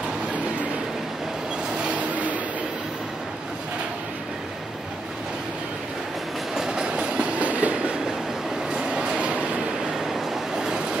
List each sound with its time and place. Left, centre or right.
6.5 s train: centre; by 7.7 s right
8.6 s train: right
10.0 s train: centre